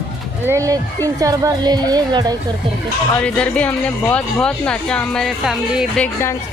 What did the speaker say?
ले ले, 3-4 बार ले लिए लड़ाई कर करके। और इधर भी हमने बहुत बहुत नाचा, हमारे family break dance.